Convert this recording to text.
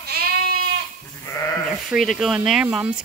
They're free to go in there. Mom's